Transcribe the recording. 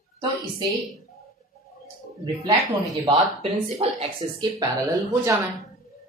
तो इसे रिफ्लेक्ट होने के बाद प्रिंसिपल एक्सिस के पैरेलल हो जाना है।